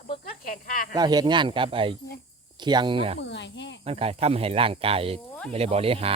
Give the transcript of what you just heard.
เบิ่งก็แข่งข้า เราเฮ็ดงานกับไอ้เคียงเนี่ย เมื่อยแห้ง มันก็ทำให้ร่างกายไม่ได้บริหาร